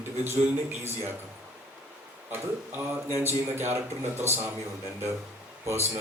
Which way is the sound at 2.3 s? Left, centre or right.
Right.